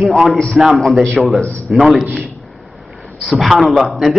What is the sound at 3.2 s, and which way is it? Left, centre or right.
A man's voice, centre.